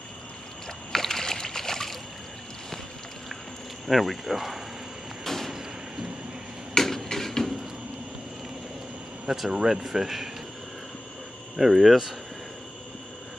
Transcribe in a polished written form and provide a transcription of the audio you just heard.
There we go. That's a redfish. There he is.